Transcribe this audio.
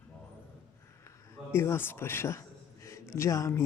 İvaz Paşa Camii.